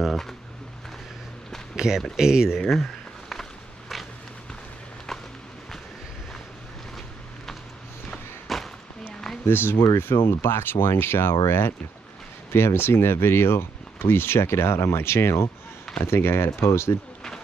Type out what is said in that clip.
Cabin A there. This is where we filmed the Boxedwine shower at. If you haven't seen that video, please check it out on my channel. I think I got it posted.